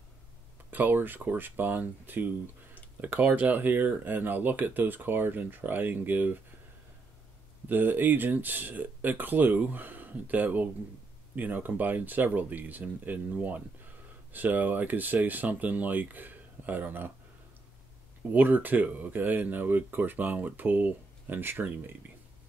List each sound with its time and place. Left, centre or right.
0.7 s speech: right
7.6 s speech: right
18.3 s speech: right